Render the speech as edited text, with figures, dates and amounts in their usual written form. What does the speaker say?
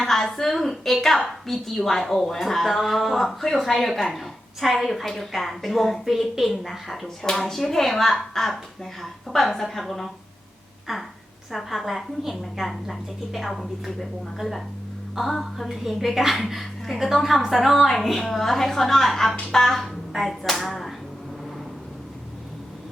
นะคะ ซึ่ง X กับ BGYO นะคะ ถูกต้อง เพราะเขาอยู่ค่ายเดียวกันเนาะ ใช่เขาอยู่ค่ายเดียวกัน เป็นวงฟิลิปปินส์นะคะทุกคน ใช่ชื่อเพลงว่า Up นะคะเขาปล่อยมาสักพักแล้วเนาะ อ่ะสักพักแล้วเพิ่งเห็นเหมือนกัน หลังจากที่ไปเอาของ BGYO มาก็เลยแบบ อ๋อเขามีเพลงด้วยกันกันก็ต้องทำซะหน่อย เออให้เขาหน่อย Up ปะ ไปจ้า